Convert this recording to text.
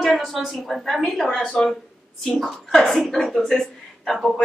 Ya no son 50,000, ahora son 5, así, ¿no? Entonces tampoco.